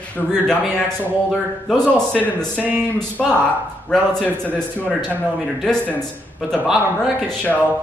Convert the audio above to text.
The rear dummy axle holder, those all sit in the same spot relative to this 210 millimeter distance, but the bottom bracket shell